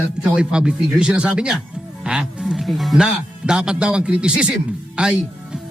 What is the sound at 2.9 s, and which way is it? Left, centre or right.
Speech, centre.